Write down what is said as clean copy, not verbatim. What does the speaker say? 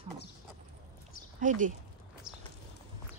هيدي.